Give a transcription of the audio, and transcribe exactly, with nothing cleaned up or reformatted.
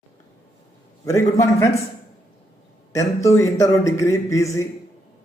Very good morning friends. Tenth, inter, degree, P G.